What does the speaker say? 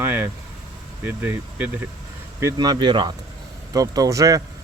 Піднабирати. Тобто вже.